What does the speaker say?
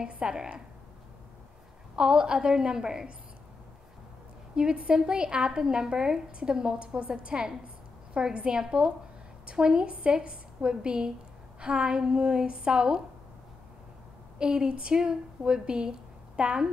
Etc. All other numbers. You would simply add the number to the multiples of tens. For example, 26 would be 26, 82 would be 86.